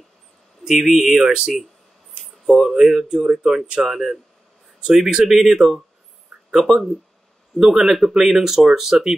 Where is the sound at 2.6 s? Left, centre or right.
Centre.